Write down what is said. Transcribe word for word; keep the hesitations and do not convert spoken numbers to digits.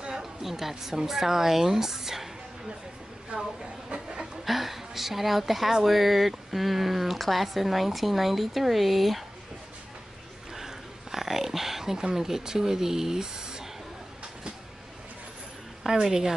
And got some signs. Shout out to Howard, mm, class of nineteen ninety-three. All right, I think I'm gonna get two of these. I already got